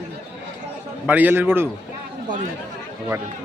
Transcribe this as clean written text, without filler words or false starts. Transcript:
বাড়িয়ালের গরু? বাড়ি।